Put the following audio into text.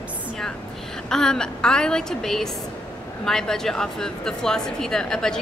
Yeah. I like to base my budget off of the philosophy that a budget